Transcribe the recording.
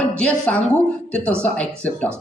जे सांगू ते तसं ॲक्सेप्ट असतं.